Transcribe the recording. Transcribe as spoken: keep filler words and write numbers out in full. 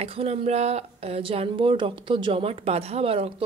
এখন আমরা জানবো রক্ত জমাট বাঁধা বা রক্ত।